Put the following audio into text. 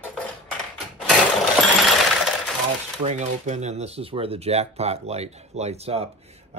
All spring open, and this is where the jackpot light lights up.